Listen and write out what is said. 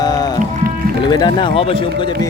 บริเวณด้านหน้าหอประชุมก็จะมี